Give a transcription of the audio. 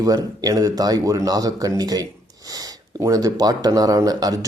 இவர் எனது தாய் ஒரு நாகக்கன்னிகை. உனது பாட்டனாரான.